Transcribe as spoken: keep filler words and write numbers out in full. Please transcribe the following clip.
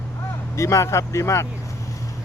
ดีมากครับดีมาก